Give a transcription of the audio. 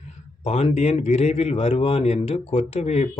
பாண்டியன் விரைவில் வருவான் என்று கொற்றவையை.